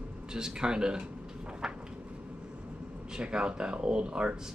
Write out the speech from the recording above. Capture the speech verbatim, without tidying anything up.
Just kinda check out that old art.